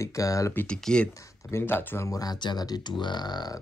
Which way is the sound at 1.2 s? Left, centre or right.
Left.